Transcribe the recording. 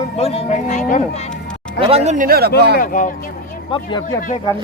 ระวังเงินนี่เด้อล่ะพ่อ มาเปรียบเทียบใส่กัน